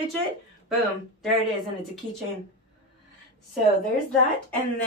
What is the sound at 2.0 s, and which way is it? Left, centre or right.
Speech, right.